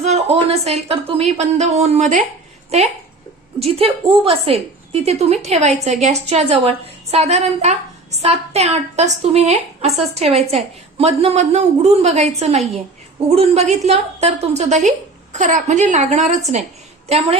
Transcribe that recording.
जर ओन असेल तर तुम्ही बंद ओनमध्ये ते जिथे ऊब असेल तिथे तुम्ही ठेवायचं आहे गॅसच्या जवळ. साधारणतः 7 ते 8 तास तुम्ही हे असंच ठेवायचं आहे. मधनं मधनं उघडून बघायचं नाहीये. उघडून बघितलं तर तुमचं दही खराब म्हणजे लागणारच नाही. त्यामुळे.